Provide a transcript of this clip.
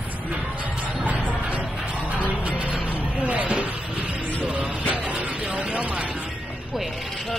对，有没有买啊？贵。